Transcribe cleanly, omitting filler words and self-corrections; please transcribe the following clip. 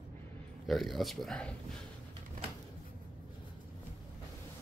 There you go, that's better.